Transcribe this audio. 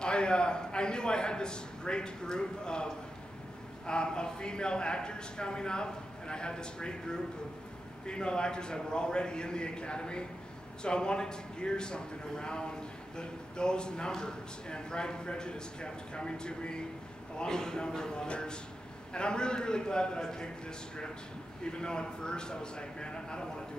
I knew I had this great group of female actors coming up, and I had this great group of female actors that were already in the academy. So I wanted to gear something around those numbers, and Pride and Prejudice kept coming to me, along with a number of others. And I'm really, really glad that I picked this script, even though at first I was like, man, I don't want to do